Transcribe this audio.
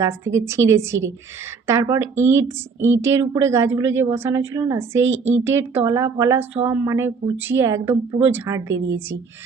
গাছ থেকে ছিঁড়ে ছিঁড়ে। তারপর ইটের উপরে গাছগুলো যে বসানো ছিল না, সেই ইটের তলা ফলা সব মানে গুছিয়ে একদম পুরো ঝাড় দিয়ে দিয়েছি।